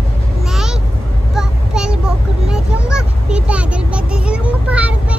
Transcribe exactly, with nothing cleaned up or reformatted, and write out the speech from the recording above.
नहीं, पहले वॉक में जाऊंगा, फिर पैदल पैदल चलूंगा पहाड़ पे।